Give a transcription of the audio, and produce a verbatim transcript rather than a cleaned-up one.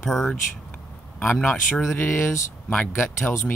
Purge. I'm not sure that it is. My gut tells me.